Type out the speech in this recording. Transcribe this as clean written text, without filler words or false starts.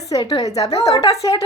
Set হয়ে যাবে। তো ওটা সেট।